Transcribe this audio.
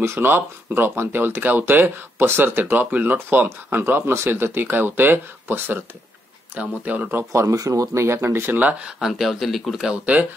Of drop. आणि त्यावेळेला ते काय होतंय? पसरते. Drop will not form. आणि ड्रॉप नसेल तर ते काय होतंय? पसरते. त्यामुळे त्यावेळेला ड्रॉप फॉर्मेशन होत नाही या कंडिशनला आणि त्यावेळेला ते लिक्विड काय होतंय?